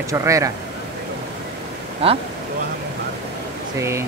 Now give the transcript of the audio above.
Chorrera. ¿Ah? Lo vas a mojar. Sí.